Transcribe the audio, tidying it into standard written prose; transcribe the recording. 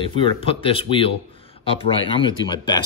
If we were to put this wheel upright, and I'm gonna do my best.